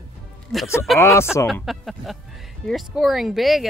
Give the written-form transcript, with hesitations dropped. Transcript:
That's awesome. You're scoring big.